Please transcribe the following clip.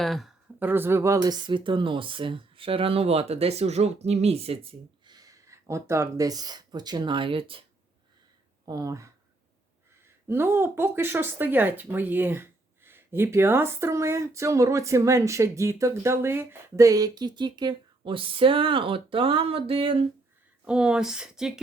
Розвивались цвітоноси. Ще ранувато, десь у жовтні місяці. Отак десь починають. О. Ну, поки що стоять мої гіпіаструми. В цьому році менше діток дали, деякі тільки. Ось ця, отам один. Ось, тільки.